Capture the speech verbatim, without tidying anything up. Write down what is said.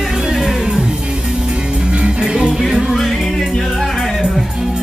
There's gonna be rain in your life.